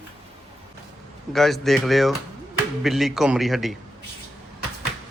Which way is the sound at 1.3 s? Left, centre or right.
Centre.